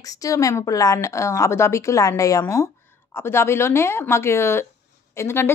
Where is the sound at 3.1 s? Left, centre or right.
Left.